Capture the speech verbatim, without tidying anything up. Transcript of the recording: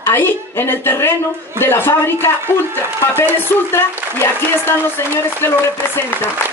Ahí, en el terreno de la fábrica Ultra, Papeles Ultra, y aquí están los señores que lo representan.